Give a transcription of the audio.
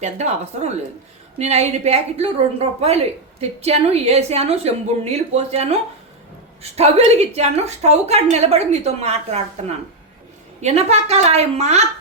పెద్ద అవసరం లేదు. నేను 5 ప్యాకెట్లు 2 రూపాయలు తెచ్చాను, వేసాను, చెంబుడు నీళ్ళు పోసాను, స్టవ్ వెలిగించాను, స్టవ్ కాడ నిలబడి మీతో మాట్లాడుతున్నాను. ఇనపకళాయి.